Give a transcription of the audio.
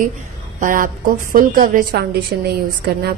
और आपको full coverage foundation नहीं यूज़ करना।